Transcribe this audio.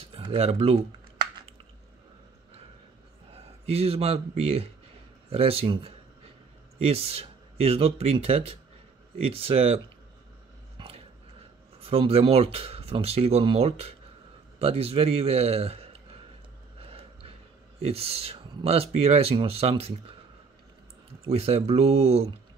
They are blue. This is must be resin. It's not printed. It's from the mold, from silicone mold, but it's very. It's must be resin or something with a blue.